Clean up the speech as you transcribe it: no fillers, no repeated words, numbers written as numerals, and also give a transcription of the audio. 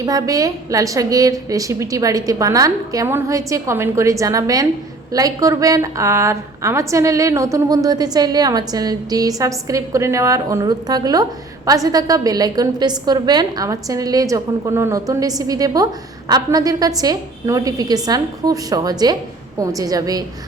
এভাবে লাল শাকের রেসিপিটি বাড়িতে বানান, কেমন হয়েছে কমেন্ট করে জানাবেন, লাইক করবেন। আর আমার চ্যানেলে নতুন বন্ধু হতে চাইলে আমার চ্যানেলটি সাবস্ক্রাইব করে নেওয়ার অনুরোধ থাকলো। পাশে থাকা bell icon press করবেন। আমার চ্যানেলে যখন কোনো নতুন রেসিপি দেব আপনাদের কাছে নোটিফিকেশান খুব সহজে পৌঁছে যাবে।